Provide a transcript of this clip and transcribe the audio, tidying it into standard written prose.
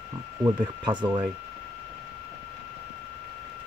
Uebig passed away.